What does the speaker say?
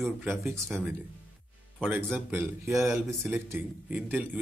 Your graphics family. For example, here I'll be selecting Intel.